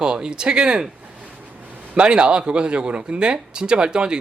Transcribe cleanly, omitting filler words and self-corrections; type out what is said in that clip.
이 책에는 많이 나와, 교과서적으로. 근데 진짜 발동한 적.